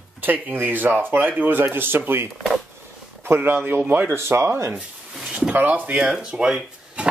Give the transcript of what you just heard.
Taking these off. What I do is I just simply put it on the old miter saw and just cut off the ends. Why?